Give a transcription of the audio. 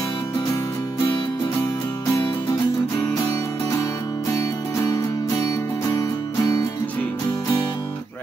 D, G.